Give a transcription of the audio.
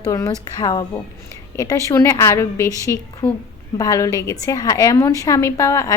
তরমুজ খাওয়াবো। এটা শুনে আরও বেশি খুব ভালো লেগেছে। এমন স্বামী পাওয়া।